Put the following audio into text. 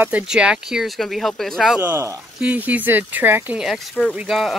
The Jack here is going to be helping us out. He's a tracking expert. We got